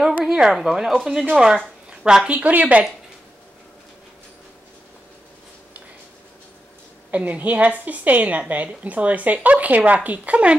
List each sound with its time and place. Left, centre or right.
0.2 s speech: centre
1.9 s a sound: centre
2.2 s a woman's voice: right
7.1 s a woman's voice: right